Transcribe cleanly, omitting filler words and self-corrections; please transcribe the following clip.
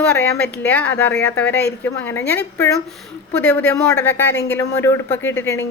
പറയാൻ പറ്റില്ല, അതറിയാത്തവരായിരിക്കും. അങ്ങനെ ഞാൻ ഇപ്പോഴും പുതിയ പുതിയ മോഡലൊക്കെ ആരെങ്കിലും ഒരു ഉടുപ്പൊക്കെ ഇട്ടിട്ടുണ്ടെങ്കിൽ.